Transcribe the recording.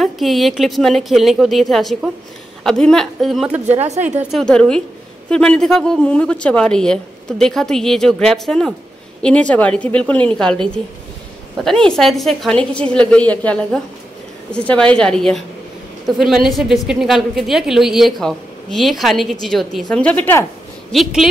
कि ये क्लिप्स मैंने खेलने को दिए थे आशी को। अभी मैं मतलब ज़रा सा इधर से उधर हुई, फिर मैंने देखा वो मुंह में कुछ चबा रही है, तो देखा तो ये जो ग्रैप्स है ना, इन्हें चबा रही थी, बिल्कुल नहीं निकाल रही थी। पता नहीं शायद इसे खाने की चीज़ लग गई या क्या लगा, इसे चबाई जा रही है। तो फिर मैंने इसे बिस्किट निकाल करके दिया कि लो ये खाओ, ये खाने की चीज़ होती है, समझा बेटा। ये क्लिप।